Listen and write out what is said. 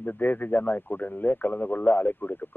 இந்த தேசிய ஜனநாயக கூட்டணியிலே கலந்து கொள்ள அழைப்பு விடுக்கப்பட்டது.